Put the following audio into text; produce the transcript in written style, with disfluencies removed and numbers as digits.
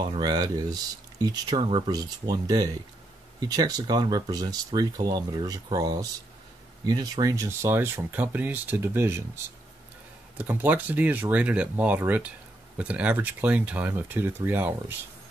Konrad is each turn represents 1 day. Each hexagon represents 3 kilometers across. Units range in size from companies to divisions. The complexity is rated at moderate, with an average playing time of 2 to 3 hours.